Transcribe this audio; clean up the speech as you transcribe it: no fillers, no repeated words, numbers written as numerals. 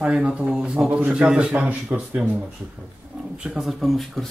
Na to zło, Albo które dzieje się. przekazać panu Sikorskiemu na przykład. Przekazać panu Sikorskiemu.